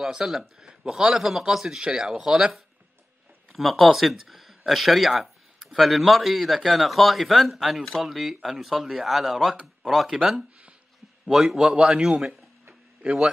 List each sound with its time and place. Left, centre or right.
0.0 s a man's voice: centre
3.5 s a man's voice: centre
13.0 s speech: right